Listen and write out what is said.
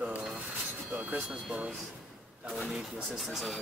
The Christmas balls that would need the assistance of.